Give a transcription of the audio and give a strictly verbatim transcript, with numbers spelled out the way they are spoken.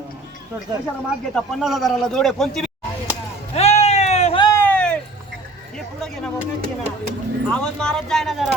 कशाला माग घेता? पन्नास हजाराला जोडे कोणती बी. हे, हे. हे पुढे घे ना, मोकळीत घे ना. आवाज मारत जाय ना जरा.